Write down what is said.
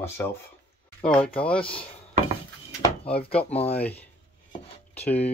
Myself. Alright guys, I've got my two